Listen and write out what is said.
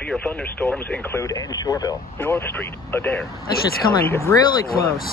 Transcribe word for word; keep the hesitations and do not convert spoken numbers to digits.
Severe thunderstorms include Anshorville, North Street, Adair. That's just coming really close.